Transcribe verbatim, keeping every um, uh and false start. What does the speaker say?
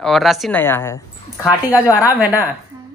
और रस्सी नया है। खाटी का जो आराम है ना।